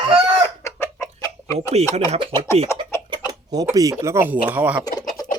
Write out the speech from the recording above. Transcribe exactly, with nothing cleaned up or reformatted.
หัวปีกเขาเนี่ยครับ หัวปีก หัวปีกแล้วก็หัวเขาอะครับ